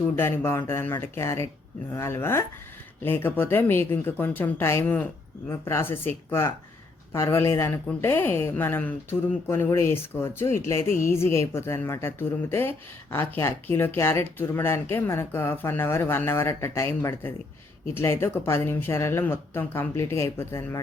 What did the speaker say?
చూడ్డానికి బాగుంటుంది అనమాట క్యారెట్ హల్వా. లేకపోతే మీకు ఇంకా కొంచెం టైము ప్రాసెస్ ఎక్కువ పర్వాలేదు అనుకుంటే మనం తురుముకొని కూడా వేసుకోవచ్చు. ఇట్లయితే ఈజీగా అయిపోతుంది అనమాట. తురిమితే ఆ కిలో క్యారెట్ తురమడానికే మనకు half an hour 1 hour అట్లా టైం పడుతుంది. ఇట్లయితే ఒక 10 నిమిషాలలో మొత్తం కంప్లీట్గా అయిపోతుంది అనమాట.